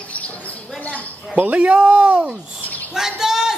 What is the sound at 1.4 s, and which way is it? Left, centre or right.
Speech, right.